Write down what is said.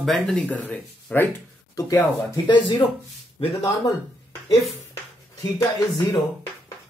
Bend नहीं कर रहे, राइट? तो क्या होगा? Theta is zero with normal. If theta is zero.